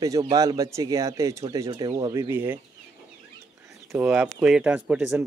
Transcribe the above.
पे जो बाल बच्चे के आते हैं छोटे छोटे, वो अभी भी है। तो आपको ये ट्रांसपोर्टेशन।